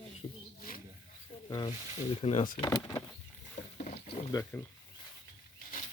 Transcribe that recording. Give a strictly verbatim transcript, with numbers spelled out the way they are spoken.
হ্যাঁ, এখানে আছে, দেখেন।